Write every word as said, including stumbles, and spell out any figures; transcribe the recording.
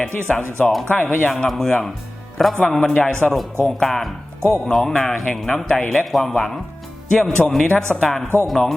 ที่ สามสิบสอง ค่ายพญางำเมือง รับฟังบรรยายสรุปโครงการ โคกหนองนาแห่งน้ำใจและความหวัง เยี่ยมชมนิทรรศการโคกหนอง